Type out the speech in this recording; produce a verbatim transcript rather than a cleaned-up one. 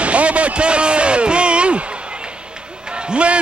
Oh my God, Sabu!